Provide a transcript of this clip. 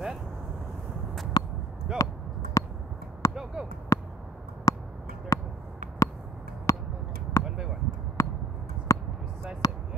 Set. Go. Go, go. Your turn. One by one. Side step.